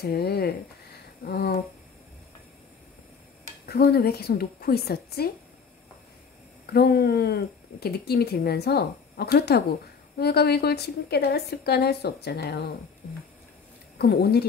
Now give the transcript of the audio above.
그거는 왜 계속 놓고 있었지? 그런 이렇게 느낌이 들면서, 아, 그렇다고 내가 왜 이걸 지금 깨달았을까 할 수 없잖아요. 그럼 오늘이.